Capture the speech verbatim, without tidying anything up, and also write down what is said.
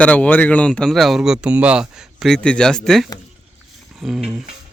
ಥರ ಹೋರಿಗಳು ಅಂತಂದರೆ ಅವ್ರಿಗೂ ತುಂಬ ಪ್ರೀತಿ ಜಾಸ್ತಿ. ಹ್ಮ್.